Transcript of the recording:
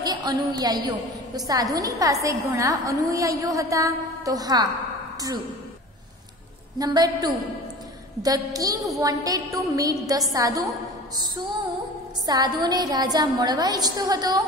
કે અનુયાયીઓ. તો સાધુની પાસે ઘણા અનુયાયીઓ હતા, તો હા, true. Number 2, the king wanted to meet the sadhu. શું સાધુને રાજા મળવા ઈચ્છતો હતો?